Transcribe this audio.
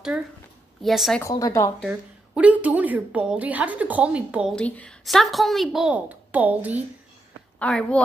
Yes, I called a doctor. What are you doing here, Baldi? How did you call me Baldi? Stop calling me bald, Baldi. Alright, well,